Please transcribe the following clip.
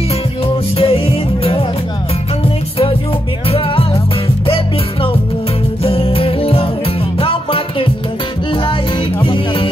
You stay there. And next to you because there is no other love, no other love like this.